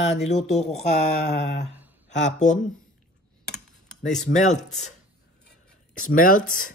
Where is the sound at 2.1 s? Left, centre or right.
Left.